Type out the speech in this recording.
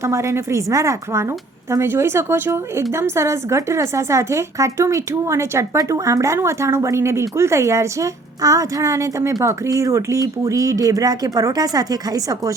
તમારે એને ફ્રીઝમાં રાખવાનું. તમે જોઈ શકો છો, એકદમ સરસ ઘટ્ટ રસા સાથે ખાટું મીઠું અને ચટપટું આમળાનું અથાણું બનીને બિલકુલ તૈયાર છે. આ અથાણાને તમે ભાખરી, રોટલી, પૂરી, ઢેબરા કે પરોઠા સાથે ખાઈ શકો.